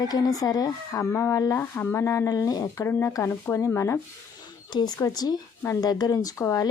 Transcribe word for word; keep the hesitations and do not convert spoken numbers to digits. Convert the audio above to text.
ఎవరికైనా సరే అమ్మ వాళ్ళ అమ్మ నాన్నల్ని ఎక్కడున్నా కనుక్కొని మనం తీసుకొచ్చి మన దగ్గర ఉంచుకోవాలి.